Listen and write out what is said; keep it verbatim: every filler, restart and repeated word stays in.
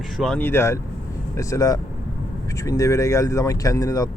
Şu an ideal. Mesela üç bin devire geldiği zaman kendini de.